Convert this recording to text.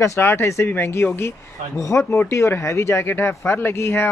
का स्टार्ट है, इससे भी महंगी होगी। बहुत मोटी और हैवी जैकेट है, फर लगी है।